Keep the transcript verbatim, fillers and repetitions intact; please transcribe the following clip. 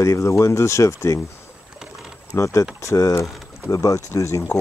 But if the wind is shifting, not that uh, the boat's losing course.